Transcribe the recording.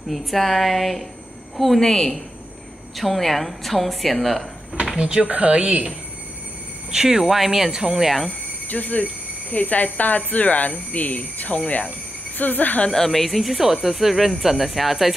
你在户内冲凉冲险了，你就可以去外面冲凉，就是可以在大自然里冲凉，是不是很 amazing？其实我真是认真的想要在。